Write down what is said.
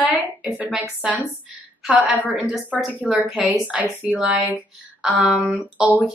If it makes sense. However, in this particular case, I feel like all we